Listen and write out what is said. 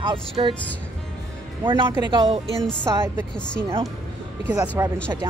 Outskirts. We're not going to go inside the casino because that's where I've been shut down.